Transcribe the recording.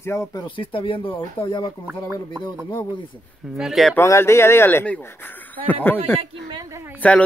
Pero sí está viendo, ahorita ya va a comenzar a ver los videos de nuevo, dice. Que ponga el día, dígale. Amigo. Para el amigo Jackie Méndez ahí.